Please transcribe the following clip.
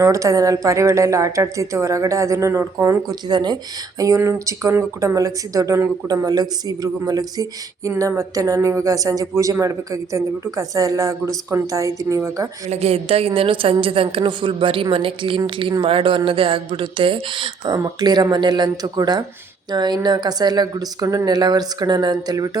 ನೋಡ್ತಾ ಇದ್ದಾನೆ. ಅಲ್ಲಿ ಪಾರಿವಾಳ ಎಲ್ಲ ಆಟ ಆಡ್ತಿತ್ತು ಹೊರಗಡೆ, ಅದನ್ನು ನೋಡ್ಕೊಂಡು ಕೂತಿದ್ದಾನೆ. ಇವನು ಚಿಕ್ಕವನಿಗೂ ಕೂಡ ಮಲಗಿಸಿ, ದೊಡ್ಡವನಿಗೂ ಕೂಡ ಮಲಗಿಸಿ, ಇಬ್ರಿಗೂ ಮಲಗಿಸಿ ಇನ್ನು ಮತ್ತೆ ನಾನು ಇವಾಗ ಸಂಜೆ ಪೂಜೆ ಮಾಡಬೇಕಾಗಿತ್ತು ಅಂದ್ಬಿಟ್ಟು ಕಸ ಎಲ್ಲ ಗುಡಿಸ್ಕೊತಾ ಇದ್ದೀನಿ. ಇವಾಗ ಬೆಳಗ್ಗೆ ಎದ್ದಾಗಿಂದನೂ ಸಂಜೆ ತನಕನೂ ಫುಲ್ ಬರೀ ಮನೆ ಕ್ಲೀನ್ ಕ್ಲೀನ್ ಮಾಡು ಅನ್ನೋದೇ ಆಗಿಬಿಡುತ್ತೆ ಮಕ್ಕಳಿರೋ ಮನೇಲಂತೂ ಕೂಡ. ಇನ್ನು ಕಸ ಎಲ್ಲ ಗುಡಿಸ್ಕೊಂಡು ನೆಲ ಒರೆಸ್ಕೊಳ್ಳೋಣ ಅಂತೇಳ್ಬಿಟ್ಟು.